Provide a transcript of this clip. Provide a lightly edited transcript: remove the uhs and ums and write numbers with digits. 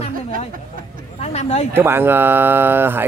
Các bạn hãy.